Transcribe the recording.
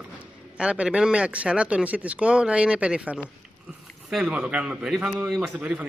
Άρα περιμένουμε ξανά το νησί της Κω να είναι περήφανο. Θέλουμε να το κάνουμε περήφανο, είμαστε περήφανοι.